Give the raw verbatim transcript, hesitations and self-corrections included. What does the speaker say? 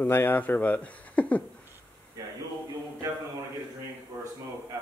The night after, but Yeah, you'll you'll definitely want to get a drink or a smoke.